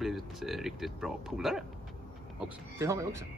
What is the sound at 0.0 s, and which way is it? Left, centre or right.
A man's voice, centre.